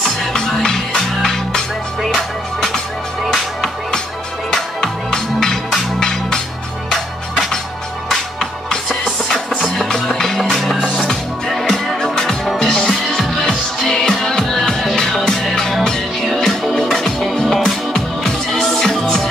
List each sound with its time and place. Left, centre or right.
0.3 s music: centre
4.5 s music: centre
8.1 s music: centre
10.9 s music: centre